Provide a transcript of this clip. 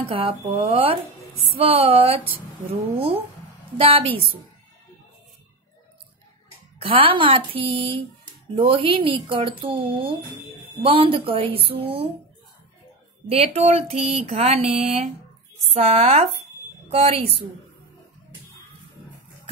ઘા પર સ્વચ્છ રૂ દાબીશું. ઘામાંથી લોહી નીકળતું બંધ કરીશું. ડેટોલથી ઘાને સાફ કરીશું.